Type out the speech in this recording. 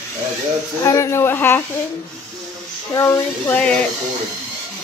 I don't know what happened. I'll replay it.